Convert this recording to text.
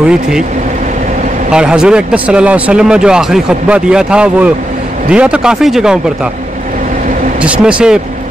हुई थी। और हज़ूर अक़दस सल्लल्लाहु अलैहि वसल्लम ने जो आखिरी खुतबा दिया था वो दिया तो काफ़ी जगहों पर था, जिसमें से।